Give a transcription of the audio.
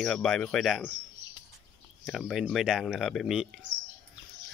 ครับใบไม่ค่อยด่าง นะครับใบไม่ด่างนะครับ แบบนี้